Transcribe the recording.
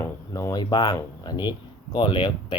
น้อยบ้าง อันนี้ก็แล้วแต่